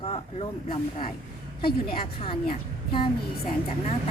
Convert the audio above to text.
ก็ร่มรำไร ถ้าอยู่ในอาคารเนี่ยแค่มีแสงจากหน้า